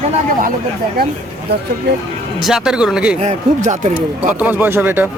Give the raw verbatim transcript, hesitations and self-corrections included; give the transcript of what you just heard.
আগে ভালো করে দেখেন দর্শকের। জাতের গরু নাকি? হ্যাঁ, খুব জাতের গরু। কত মাস বয়স হবে এটা?